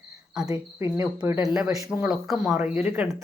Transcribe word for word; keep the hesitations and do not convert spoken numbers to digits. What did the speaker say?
അതെ, പിന്നെ ഉപ്പയുടെ എല്ലാ വിഷമങ്ങളൊക്കെ മാറും. ഈ ഒരു കിടത്ത്.